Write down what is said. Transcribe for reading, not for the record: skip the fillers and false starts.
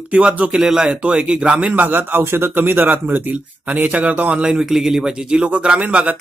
युक्तिवाद जो केलेला आहे तो आहे की ग्रामीण भागात औषधं कमी दरात मिळतील आणि याच्याकरता ऑनलाईन विकली गेली पाहिजे. जी लोक ग्रामीण भागात